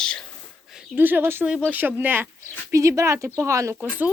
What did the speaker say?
Дуже важливо, щоб не підібрати погану козу.